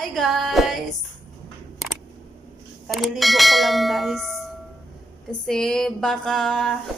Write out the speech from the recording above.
Hi guys! Kaliligo ko lang guys. Kasi baka